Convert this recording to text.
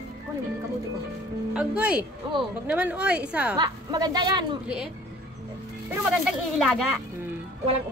Ano yung kamuti ko? Agoy! Oo. Wag naman, oy, isa. Maganda yan. Liit. Pero magandang iilaga. Walang.